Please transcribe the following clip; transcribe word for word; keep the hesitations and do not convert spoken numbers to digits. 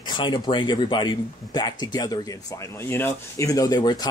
Kind of bring everybody back together again finally, you know, even though they were kind